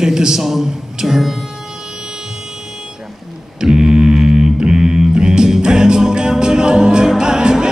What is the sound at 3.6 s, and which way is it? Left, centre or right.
Music, centre.